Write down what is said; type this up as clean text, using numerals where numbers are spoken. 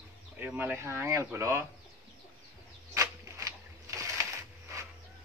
Kok ya malah angel, bolo.